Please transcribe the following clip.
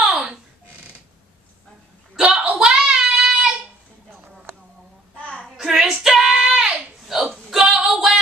On! Go away! Christy! Go away!